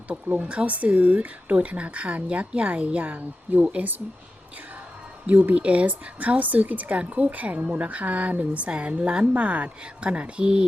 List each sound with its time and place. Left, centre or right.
0.1 s a woman's voice: right
5.5 s a woman's voice: right